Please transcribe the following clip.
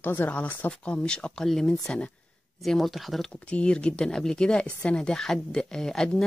انتظر على الصفقة مش أقل من سنة. زي ما قلت لحضراتكم كتير جدا قبل كده، السنة ده حد أدنى.